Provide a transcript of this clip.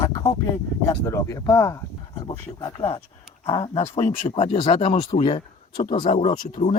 A kopię jak zdrowie, patrz, albo wściekła klacz. A na swoim przykładzie zademonstruję, co to za uroczy trunek.